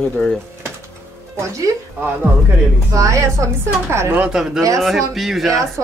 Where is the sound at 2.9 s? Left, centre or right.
Right.